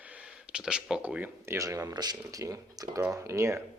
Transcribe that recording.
czy też pokój, jeżeli mamy roślinki, tylko nie.